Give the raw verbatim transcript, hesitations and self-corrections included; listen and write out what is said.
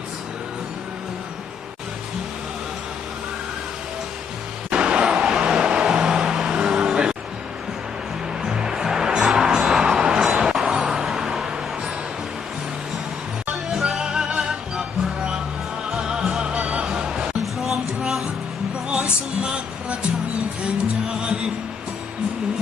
พร้อมพระร้อยสมัครประชันแข่งใจ